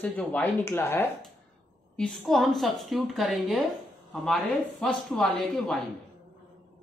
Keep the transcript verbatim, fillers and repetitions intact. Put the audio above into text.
से जो y निकला है, इसको हम सब्स्टिट्यूट करेंगे हमारे फर्स्ट वाले के y में।